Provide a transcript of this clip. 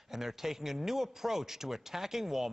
And they're taking a new approach to attacking Walmart.